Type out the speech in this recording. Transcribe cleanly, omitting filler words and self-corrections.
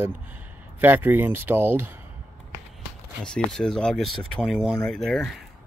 Factory installed. I see it says August of 21 right there.